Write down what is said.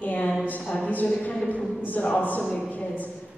And these are the kind of pollutants that also make kids